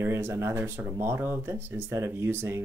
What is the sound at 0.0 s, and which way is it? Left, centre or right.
Speech, right.